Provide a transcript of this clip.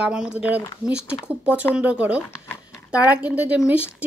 আমার মতো যারা মিষ্টি খুব পছন্দ করো তারা কিন্তু যে মিষ্টি।